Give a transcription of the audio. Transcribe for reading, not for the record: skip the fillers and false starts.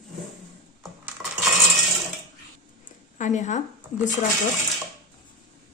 आणि हा दुसरा कप.